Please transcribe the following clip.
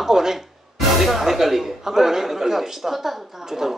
한꺼번에. 안 헷갈리게. 한꺼번에. 그래, 그렇게 합시다. 좋다 좋다. 좋다.